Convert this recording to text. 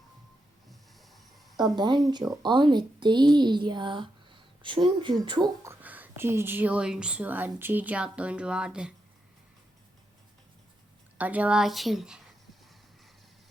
Ya bence o Ahmet değil ya. Çünkü çok GG oyuncusu var. GG adlı oyuncu vardı. Acaba kim?